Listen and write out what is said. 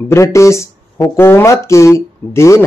British हुकूमत की then.